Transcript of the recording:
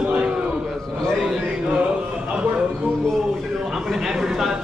Like, hey, I work for Google, you know, I'm gonna advertise.